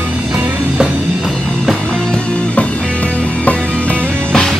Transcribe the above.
(no speech)